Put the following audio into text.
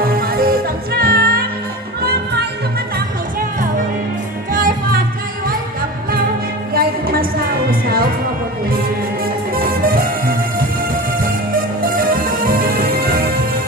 มาดีต้องช้างแล้วไปทุกตังให้เช่า เคยฝากใจไว้กับเราใหญ่ขึ้นมาเศร้าสาวเพราะคนอื่น